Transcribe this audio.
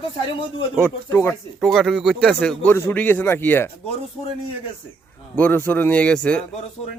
ও টোকাটুকি করতে আছে, গরু ছুটি গেছে নাকি? গরু চুরে নিয়ে গেছে। গরু চুরে নিয়ে গেছে। গরু চুরে।